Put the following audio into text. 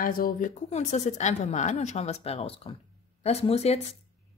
Also wir gucken uns das jetzt einfach mal an und schauen, was bei rauskommt. Das muss jetzt.